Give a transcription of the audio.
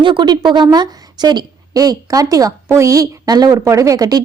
கூட்டிட்டு போகாம? சரி ஏய் கார்த்திகா, போய் நல்ல ஒரு புடவைய கட்டி.